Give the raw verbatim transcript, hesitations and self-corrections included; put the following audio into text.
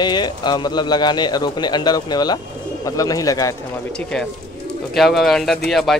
ये आ, मतलब लगाने रोकने अंडा रोकने वाला मतलब नहीं लगाए थे हम अभी, ठीक है। तो क्या होगा अगर अंडा दिया बाई।